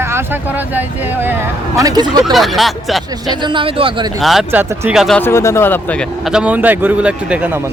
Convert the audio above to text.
আশা করা যায় যে অনেক কিছু করতে পারবে। সেজন্য আমি দোয়া করে দিই। আচ্ছা আচ্ছা, ঠিক আছে, অসংখ্য ধন্যবাদ আপনাকে। আচ্ছা মোহন ভাই, গরুগুলো একটু দেখান আমাদের।